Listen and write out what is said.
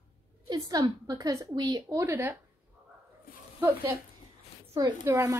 It's done because we ordered it, booked it through the right.